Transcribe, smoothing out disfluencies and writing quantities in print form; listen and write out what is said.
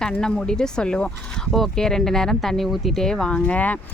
கண்ணை மூடிட்டு சொல்லுவோம், ஓகே 2 நேரம் தண்ணி ஊற்றிட்டே வாங்க.